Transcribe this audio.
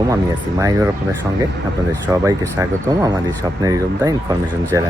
আমি আছি মাইনুর আপনাদের সঙ্গে। আপনাদের সবাইকে স্বাগতম আমাদের স্বপ্নের Europe the information channel.